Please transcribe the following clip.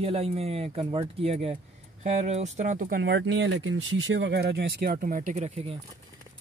GLI में convert किया गया है। खैर उस तरह तो कन्वर्ट नहीं है, लेकिन शीशे वगैरह जो है इसके ऑटोमेटिक रखे गए हैं।